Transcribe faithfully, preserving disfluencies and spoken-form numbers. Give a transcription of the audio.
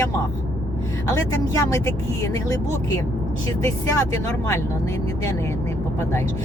Ямах. Але там ями такі неглибокі, шістдесят і нормально, ні- ніде не, не попадаєш.